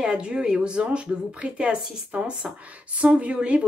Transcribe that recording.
À Dieu et aux anges de vous prêter assistance sans violer